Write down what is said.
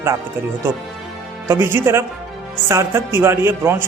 પ્રાપ્ત કર્યો હતો. તો બીજી તરફ સાર્થક તિવારીએ બ્રોન્ઝ.